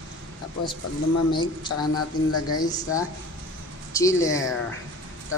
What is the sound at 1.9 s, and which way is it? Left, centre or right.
Speech, left.